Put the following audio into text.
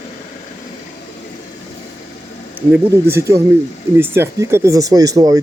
Не буду в 10 місцях пікати за свої слова.